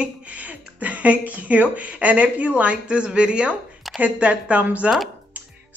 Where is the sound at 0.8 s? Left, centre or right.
Right.